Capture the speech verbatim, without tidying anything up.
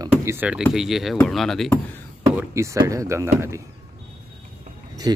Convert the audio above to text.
इस साइड देखिए ये है वरुणा नदी और इस साइड है गंगा नदी। ठीक।